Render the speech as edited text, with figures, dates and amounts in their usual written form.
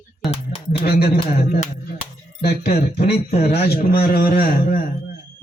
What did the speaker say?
ದಿವಂಗತ ಡಾಕ್ಟರ್ ಪುನೀತ್ ರಾಜ್ಕುಮಾರ್ ಅವರ.